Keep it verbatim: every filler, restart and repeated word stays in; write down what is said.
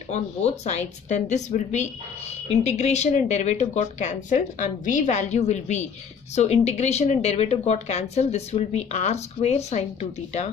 On both sides, then this will be integration and derivative got cancelled and v value will be, so integration and derivative got cancelled, this will be r square sine two theta.